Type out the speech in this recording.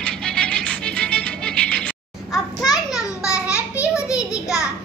अब third number है पीहू दीदी का।